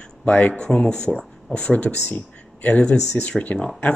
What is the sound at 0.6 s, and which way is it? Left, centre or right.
Speech, centre.